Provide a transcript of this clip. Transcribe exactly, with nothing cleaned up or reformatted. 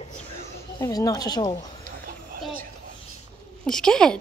It was not at all. You scared?